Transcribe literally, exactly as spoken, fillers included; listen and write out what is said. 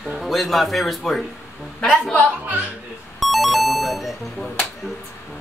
What is my favorite sport? Basketball. Hey, y'all both got that. Y'all both got that.